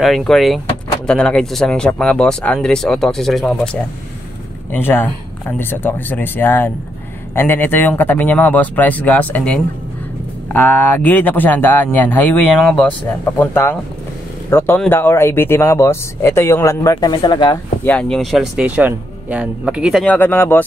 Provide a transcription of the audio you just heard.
Or inquiry, punta na lang kayo dito sa aming shop mga boss, Andres Auto Accessories mga boss, yan. Yan siya, Andres Auto Accessories, yan. And then ito yung katabi niya mga boss, Pryce Gas, and then gilid na po siya ng daan, yan. Highway yan mga boss, yan, papuntang Rotonda or IBT mga boss. Ito yung landmark namin talaga, yan, yung Shell Station. Yan, makikita nyo agad mga boss.